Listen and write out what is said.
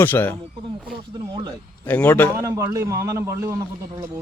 വർഷമായോ? 30 വർഷത്തിന് മുകളിലായി. എങ്ങോട്ട്? മാന്നാനം പള്ളി വന്നപ്പോൾ തൊട്ടുള്ള.